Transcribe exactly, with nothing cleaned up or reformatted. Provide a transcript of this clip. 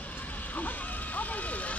Are they real?